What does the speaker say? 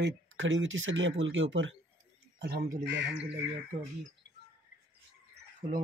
खड़ी हुई थी सगियाँ पुल के ऊपर। अल्हम्दुलिल्लाह अल्हम्दुलिल्लाह, ये आपको अभी फूलों।